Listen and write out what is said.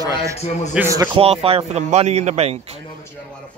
This is the qualifier for the Money in the Bank.